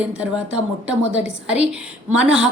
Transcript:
తర్వాత మొట్టమొదటిసారి మన.